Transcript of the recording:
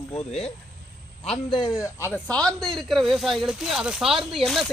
போது அதை சார்ந்து இருக்கிற விவசாயிகளுக்கு அதை சார்ந்து என்ன.